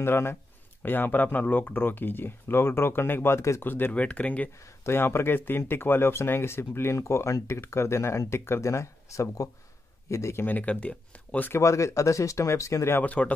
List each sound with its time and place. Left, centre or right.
0.0 s speech: left
3.9 s speech: centre
4.8 s speech: left
10.4 s speech: left
11.5 s speech: left
13.0 s speech: centre